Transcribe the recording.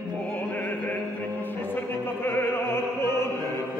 Come ventri cusci servi catena, come.